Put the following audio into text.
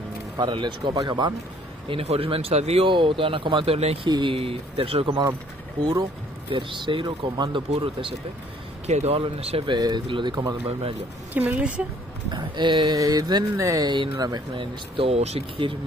Παραλίες Κοπακαμπάνα. Είναι χωρισμένη στα δύο. Το ένα κομμάτι το ελέγχει Terceiro Comando Puro, Terceiro Comando Puro TCP, και το άλλο είναι ΣΕΒΕ, δηλαδή Comando Vermelho. Και η μιλήσια; Δεν είναι αναμειγμένη στο.